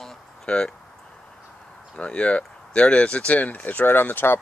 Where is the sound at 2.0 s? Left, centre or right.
Centre.